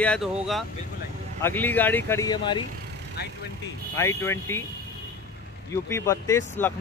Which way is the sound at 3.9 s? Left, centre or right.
Centre.